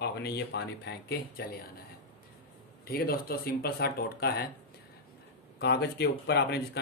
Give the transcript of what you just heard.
आपने ये पानी फेंक के चले आना है। ठीक है दोस्तों, सिंपल सा टोटका है। कागज़ के ऊपर आपने जिसका